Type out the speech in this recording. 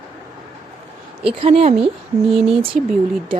এখানে আমি নিয়ে নিয়েছি বিউলির ডাল।